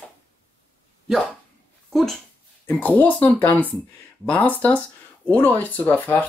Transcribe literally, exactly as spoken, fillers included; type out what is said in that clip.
Ja, gut. Im Großen und Ganzen war's das, ohne euch zu überfrachten.